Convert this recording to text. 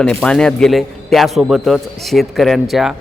पाण्यात गेले. त्यासोबतच शेतकऱ्यांच्या.